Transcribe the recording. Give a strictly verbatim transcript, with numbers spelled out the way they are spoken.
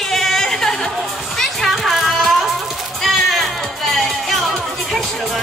非常好。那我们要直接开始了吗？